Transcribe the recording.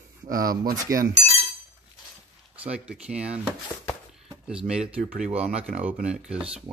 Once again, looks like the can has made it through pretty well. I'm not going to open it because